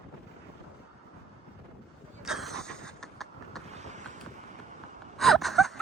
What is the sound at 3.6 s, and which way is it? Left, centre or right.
Vehicle, right.